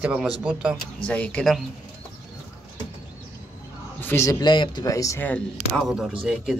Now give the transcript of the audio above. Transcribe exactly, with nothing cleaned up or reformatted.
تبقى مظبوطة زي كده، وفي زبلاية بتبقى اسهال أخضر زي كده.